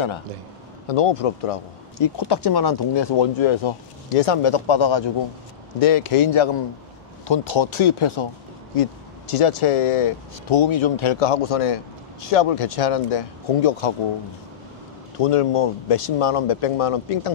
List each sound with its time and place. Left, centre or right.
0.8 s speech: left
9.3 s speech: left
15.1 s speech: left